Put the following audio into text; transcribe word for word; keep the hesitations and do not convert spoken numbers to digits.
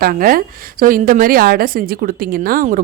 மாட்டாங்க. ஸோ இந்த மாதிரி அடை செஞ்சு கொடுத்தீங்கன்னா அவங்க.